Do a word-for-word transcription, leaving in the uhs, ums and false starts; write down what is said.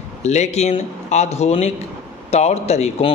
लेकिन आधुनिक तौर तरीकों।